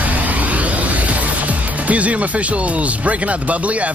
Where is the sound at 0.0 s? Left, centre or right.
Right.